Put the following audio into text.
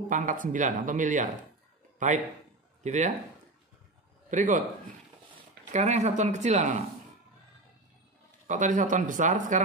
Pangkat 9 atau miliar byte, gitu ya. Berikut. Sekarang yang satuan kecil anak-anak. Kalau tadi satuan besar, sekarang